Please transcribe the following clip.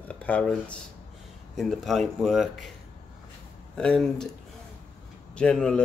Apparent in the paintwork and generally.